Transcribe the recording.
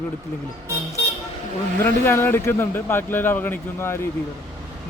എടുത്തില്ലെങ്കിൽ. ഒന്ന് രണ്ട് ചാനൽ എടുക്കുന്നുണ്ട്, ബാക്കിയുള്ളവർ അവഗണിക്കുന്നു ആ രീതിയിലാണ്.